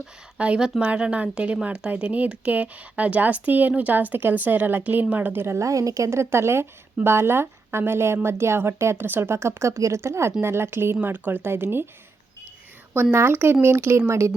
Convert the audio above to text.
ಇವತ್ತು ಮಾಡೋಣ ಅಂತೇಳಿ ಮಾಡ್ತಾಯಿದ್ದೀನಿ. ಇದಕ್ಕೆ ಜಾಸ್ತಿ ಕೆಲಸ ಇರಲ್ಲ, ಕ್ಲೀನ್ ಮಾಡೋದಿರಲ್ಲ. ಏನಕ್ಕೆ ಅಂದರೆ ತಲೆ, ಬಾಲ, ಆಮೇಲೆ ಮಧ್ಯ ಹೊಟ್ಟೆ ಹತ್ರ ಸ್ವಲ್ಪ ಕಪ್ಪು ಕಪ್ಪಗಿರುತ್ತಲ್ಲ, ಅದನ್ನೆಲ್ಲ ಕ್ಲೀನ್ ಮಾಡ್ಕೊಳ್ತಾ ಇದ್ದೀನಿ. ಒಂದು 4-5 ಮೀನು ಕ್ಲೀನ್ ಮಾಡಿದ್ನಿ.